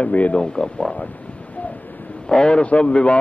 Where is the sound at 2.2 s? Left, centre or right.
Left.